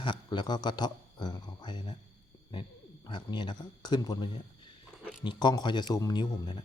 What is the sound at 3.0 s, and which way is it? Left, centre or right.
A man's voice, centre.